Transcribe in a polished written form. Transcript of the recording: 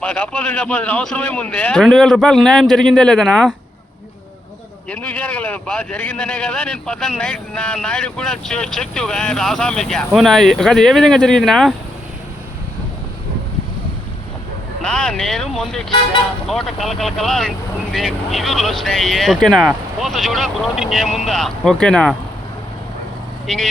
మాకు అబద్ధం చెప్పాల్సిన అవసరం ఏముంది? 2000 రూపాయలకు న్యాయం జరిగిందే లేదనా? ఎందుకు జరగలేదు? బాగా జరిగిందనే కదా నేను పద్దెనిమిది నైట్ నా నాయుడు కూడా చెప్తూ ఆసామికి. అవునా? కాదు, ఏ విధంగా జరిగిందినా? నేను ముందు తోట కలకల కల ఉంది, ఇగుర్లు వచ్చినాయి. ఓకేనా? పూత చూడ గ్రోతింగ్ ఏముందా? ఓకేనా? ఇంక.